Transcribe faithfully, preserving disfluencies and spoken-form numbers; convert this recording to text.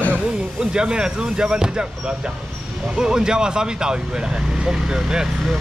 阮阮遮美乃滋，阮遮番茄酱，不要讲，阮阮遮瓦萨比导游的啦，我毋对，美乃滋。